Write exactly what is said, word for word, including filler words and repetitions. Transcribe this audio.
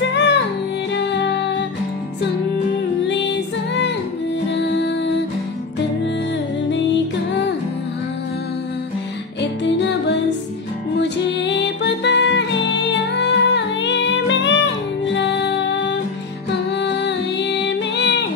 जरा सुन ले जरा, दिल ने कहा इतना बस मुझे पता है। I am in love, I am.